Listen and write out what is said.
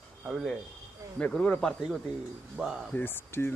হারপেইলে? মেকুরগরে পারতেই গতি, বাবা। Still.